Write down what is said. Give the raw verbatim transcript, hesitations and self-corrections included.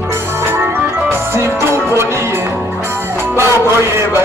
Surtout poli ye bakoyeba.